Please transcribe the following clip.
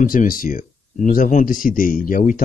Mesdames et messieurs, nous avons décidé il y a 8